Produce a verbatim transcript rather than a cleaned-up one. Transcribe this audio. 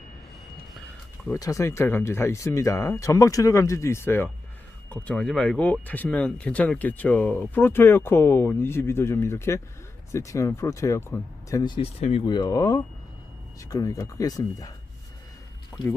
그리고 차선 이탈 감지 다 있습니다. 전방 추돌 감지도 있어요. 걱정하지 말고 타시면 괜찮겠죠. 풀 오토 에어컨 이십이 도 좀 이렇게 세팅하면 풀 오토 에어컨 되는 시스템이고요. 시끄러우니까 끄겠습니다. 그리고